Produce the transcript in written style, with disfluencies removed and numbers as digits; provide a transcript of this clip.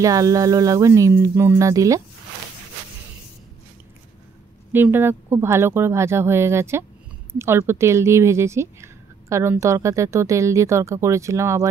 আলো আলো লাগবে নুন না দিলে। ডিমটা দেখো খুব ভালো করে ভাজা হয়ে গেছে। অল্প তেল দিয়ে ভেজেছি, কারণ তরকাতে তো তেল দিয়ে তরকা করেছিলাম, আবার।